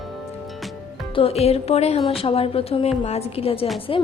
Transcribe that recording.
তো এরপরে হামা সবার প্রথমে মাছগিলা যে আছে।